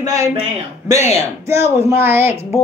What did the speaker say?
Name? Bam. Bam. That was my ex-boy.